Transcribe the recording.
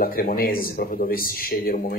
Cremonese, se proprio dovessi scegliere un momento.